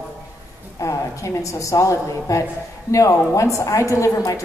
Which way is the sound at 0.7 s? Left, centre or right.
Left.